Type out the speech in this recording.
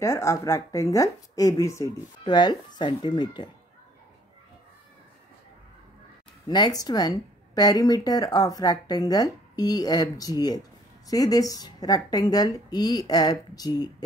Of rectangle ABCD, 12 centimeter. Next one, perimeter of rectangle EFGH. See this rectangle EFGH.